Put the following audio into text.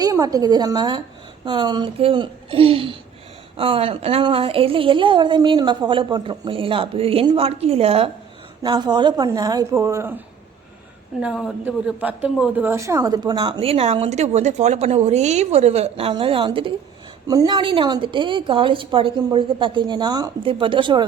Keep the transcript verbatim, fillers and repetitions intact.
மாட்டேங்குது. நம்ம க்கு நம்ம எல்லா எல்லா விரதமே நம்ம ஃபாலோ பண்ணுறோம் இல்லைங்களா? அப்போ என் வாழ்க்கையில் நான் ஃபாலோ பண்ண இப்போது நான் வந்து ஒரு பத்தொம்போது வருஷம் ஆகுது. இப்போ நான் வந்து நான் வந்துட்டு வந்து ஃபாலோ பண்ண ஒரே ஒரு நான் வந்து நான் வந்துட்டு முன்னாடி நான் வந்துட்டு காலேஜ் படிக்கும் பொழுது பார்த்தீங்கன்னா இது பிரதோஷ.